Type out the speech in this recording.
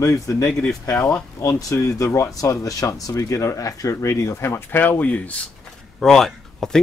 Move the negative power onto the right side of the shunt so we get an accurate reading of how much power we use. Right, I think.